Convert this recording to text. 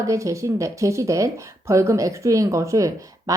제시된 벌금 액수인 것을.